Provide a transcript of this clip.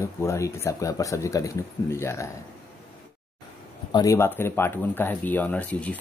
पूरा डिटेल्स आपको यहाँ पर सब्जेक्ट का देखने को मिल जा रहा है। और ये बात करें पार्ट 1 का है BA honours UG।